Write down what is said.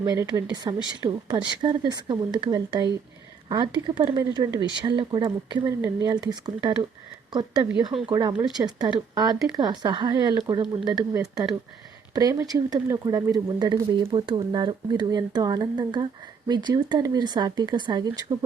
మైనటువంటి సమస్యలు పరిష్కార దిశగా ముందుకు వెళ్తాయి. ఆర్థికపరమైనటువంటి విషయాల్లో కూడా ముఖ్యమైన నిర్ణయాలు తీసుకుంటారు. కొత్త వ్యూహం కూడా అమలు చేస్తారు. ఆర్థిక సహాయాలు కూడా ముందడుగు వేస్తారు. ప్రేమ జీవితంలో కూడా మీరు ముందడుగు వేయబోతూ ఉన్నారు. మీరు ఎంతో ఆనందంగా మీ జీవితాన్ని మీరు సాఫీగా సాగించుకోబో.